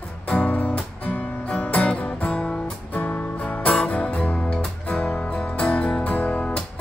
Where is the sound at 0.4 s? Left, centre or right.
Left.